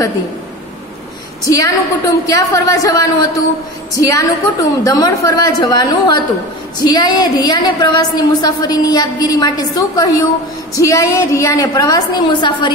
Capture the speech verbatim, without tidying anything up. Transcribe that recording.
હતી. જીયાનું કુટુંબ ક્યાં ફરવા જવાનું હતું? જીયાનું કુટુંબ દમણ ફરવા જવાનું હતું. જીયાએ રિયાને પ્રવાસની મુસાફરીની યાદગીરી માટે શું કહ્યું? જીયાએ રિયાને પ્રવાસની મુસાફરી.